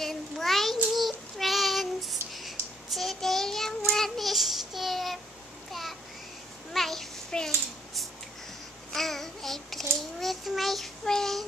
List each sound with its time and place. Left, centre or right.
0.0 s child singing: centre
5.7 s a sound: centre
8.9 s child singing: centre